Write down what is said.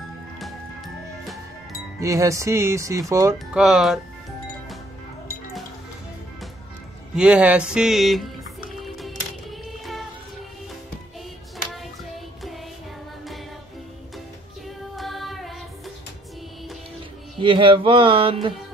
ये है C, C for car. ये है सी। ये है 1।